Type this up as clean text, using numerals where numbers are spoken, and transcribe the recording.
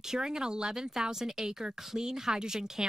Securing an 11,000-acre clean hydrogen campus.